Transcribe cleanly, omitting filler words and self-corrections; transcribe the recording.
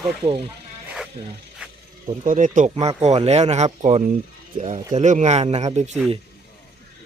ก็โปร่ง ฝนก็ได้ตกมาก่อนแล้วนะครับ ก่อนจะเริ่มงานนะครับ FC.